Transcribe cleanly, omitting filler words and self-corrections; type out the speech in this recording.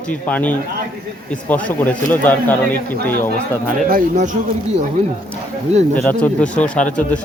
পানি স্পর্শ করেছিল, যার কারণেই কিন্তু এই অবস্থা ধানের। ভাই 900 করে কি হবে না? যেটা 1400 1450।